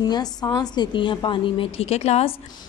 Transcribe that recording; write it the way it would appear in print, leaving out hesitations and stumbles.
सांस लेती हैं पानी में, ठीक है क्लास।